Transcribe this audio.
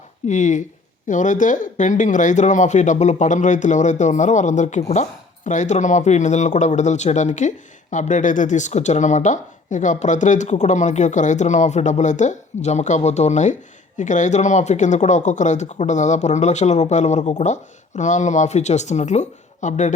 ఈ ఎవరైతే పెండింగ్ రైతు రుణమాఫీ డబ్బులు పడని రైతులు ఎవరైతే ఉన్నారో వారందరికీ కూడా రైతు రుణమాఫీ నిధులను కూడా విడుదల చేయడానికి అప్డేట్ అయితే తీసుకొచ్చారనమాట. ఇక ప్రతి రైతుకు కూడా మనకి యొక్క రైతు రుణమాఫీ డబ్బులు అయితే జమ కాబోతూ ఉన్నాయి. ఇక రైతు రుణమాఫీ కింద కూడా ఒక్కొక్క రైతుకు కూడా దాదాపు 2 లక్షల రూపాయల వరకు కూడా రుణాలను మాఫీ చేస్తున్నట్లు అప్డేట్.